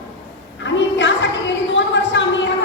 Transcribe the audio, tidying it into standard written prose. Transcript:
आणि त्यासाठी गेली 2 वर्ष आम्ही या.